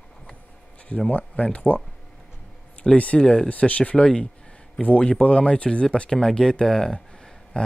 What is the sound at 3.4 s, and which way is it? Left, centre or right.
Speech, left.